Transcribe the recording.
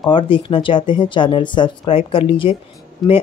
और देखना चाहते हैं, चैनल सब्सक्राइब कर लीजिए। मैं।